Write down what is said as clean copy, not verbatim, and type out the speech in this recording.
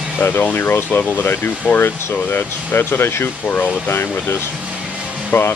The only roast level that I do for it, so that's what I shoot for all the time with this coffee.